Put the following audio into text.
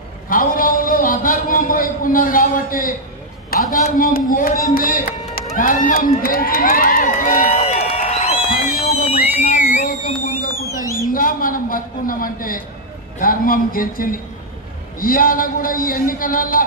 కౌరవులు అధర్మం వైపు ఉన్నారు కాబట్టి అధర్మం ఓడింది, ధర్మం గెలిచింది. కాబట్టి కలియుగం వచ్చినా లోకం మునగకుండా ఇంకా మనం బతుకున్నామంటే ధర్మం గెలిచింది. ఇవాళ కూడా ఈ ఎన్నికలల్లో.